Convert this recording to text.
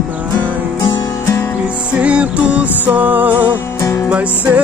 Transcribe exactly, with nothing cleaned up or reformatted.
Mais. Me sinto só, mas